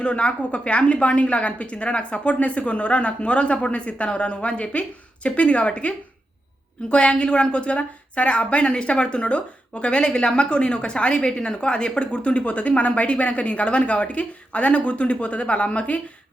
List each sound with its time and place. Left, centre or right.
0.0 s a woman's voice: left
6.9 s a woman's voice: left